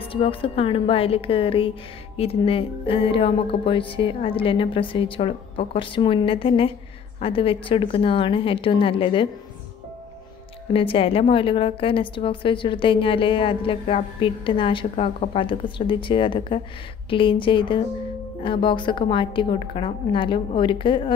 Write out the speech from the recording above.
Nest box കാണുമ്പോൾ അതിൽ കയറി ഇരുന്ന് രോമൊക്കെ പൊഴിച്ച് അതിൽ തന്നെ പ്രസവിച്ചോളും. അപ്പോൾ കുറച്ച് മുന്നേ തന്നെ അത് വെച്ചെടുക്കുന്നതാണ് ഏറ്റവും നല്ലത്. പിന്നെ ചില മുയലുകളൊക്കെ നെസ്റ്റ് ബോക്സ് വെച്ചെടുത്ത് കഴിഞ്ഞാൽ അതിലൊക്കെ അപ്പിട്ട് നാശമൊക്കെ ആക്കും. അപ്പോൾ അതൊക്കെ ശ്രദ്ധിച്ച് അതൊക്കെ ക്ലീൻ ചെയ്ത് ബോക്സൊക്കെ മാറ്റി കൊടുക്കണം. എന്നാലും അവർക്ക്.